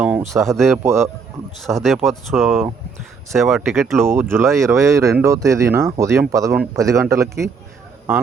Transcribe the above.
సహదీపోత్సవ సేవ టికెట్లు జూలై 22వ తేదీన ఉదయం 10 గంటలకి.